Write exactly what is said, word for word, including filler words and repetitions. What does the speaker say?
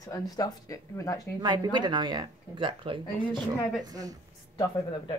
And stuff you wouldn't actually need. Maybe, we don't know yet. Exactly. And you need some hair bits and stuff over there we don't.